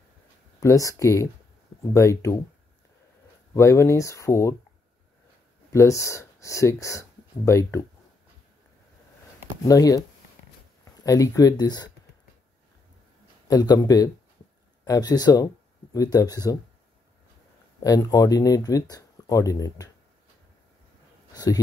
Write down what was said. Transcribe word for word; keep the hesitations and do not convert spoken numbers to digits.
plus k by two, y one is four plus six by two. Now here I'll equate this, I'll compare abscissa with abscissa and ordinate with ordinate. So here